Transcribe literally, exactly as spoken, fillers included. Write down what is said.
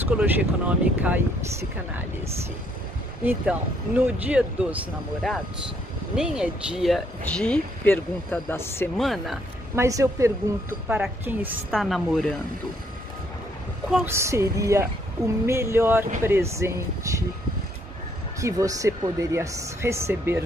Psicologia Econômica e Psicanálise. Então, no Dia dos Namorados, nem é dia de pergunta da semana, mas eu pergunto para quem está namorando: qual seria o melhor presente que você poderia receber?